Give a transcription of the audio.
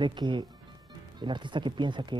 Que el artista que piensa que